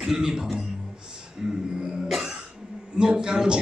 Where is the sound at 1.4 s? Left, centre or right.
Right.